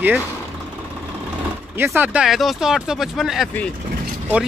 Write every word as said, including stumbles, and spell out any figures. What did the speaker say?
ये ये सादा है दोस्तों आठ सौ पचपन एफ ई। और।